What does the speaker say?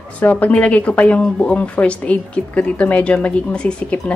So, pag nilagay ko pa yung buong first aid kit ko dito, medyo masisikip na.